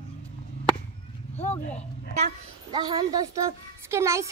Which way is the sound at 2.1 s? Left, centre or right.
Centre.